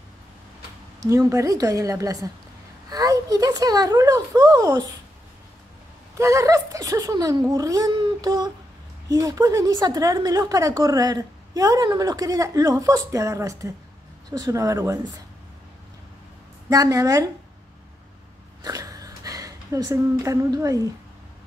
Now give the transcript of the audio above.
Ni un perrito ahí en la plaza. Ay, mirá, se agarró los dos. Te agarraste, sos un angurriento. Y después venís a traérmelos para correr. Y ahora no me los querés dar. Los dos te agarraste. Sos una vergüenza. Dame, a ver. Los encanutó ahí.